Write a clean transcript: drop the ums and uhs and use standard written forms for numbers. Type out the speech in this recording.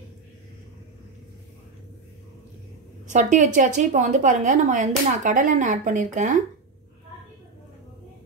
சட்டி வச்சாச்சு. இப்போ வந்து பாருங்கள், நம்ம வந்து நான் கடலெண்ணெய் ஆட் பண்ணியிருக்கேன்.